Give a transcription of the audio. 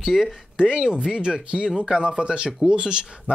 Que tem um vídeo aqui no canal Fantasticursos, na